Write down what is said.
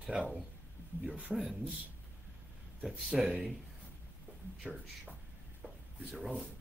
Tell your friends that say church is irrelevant.